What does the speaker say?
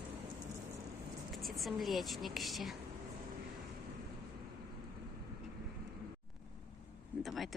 Птицемлечник ще. Давайте.